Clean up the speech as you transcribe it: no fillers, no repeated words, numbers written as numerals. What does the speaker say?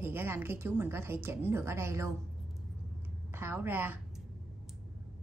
Thì các anh các chú mình có thể chỉnh được ở đây luôn. Tháo ra.